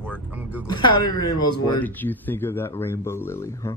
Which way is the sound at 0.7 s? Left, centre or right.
Centre.